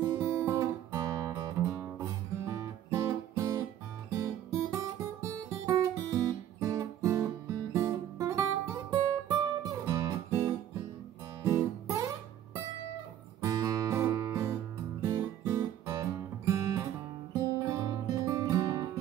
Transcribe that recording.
(no speech)